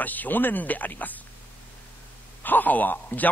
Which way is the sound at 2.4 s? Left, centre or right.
Left.